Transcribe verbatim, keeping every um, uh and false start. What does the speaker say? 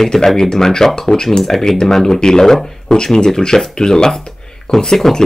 Negative aggregate demand shock, which means aggregate demand will be lower, which means it will shift to the left. Consequently,